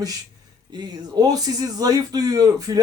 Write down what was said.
O sizi zayıf duyuyor filan.